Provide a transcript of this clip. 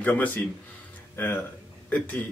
Gamasiin itti.